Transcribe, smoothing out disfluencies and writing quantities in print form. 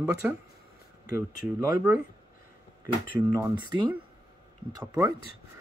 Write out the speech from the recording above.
Button, go to library, go to non-Steam, top right.